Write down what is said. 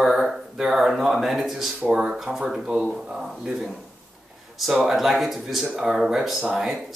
There are no amenities for comfortable living. So I'd like you to visit our website,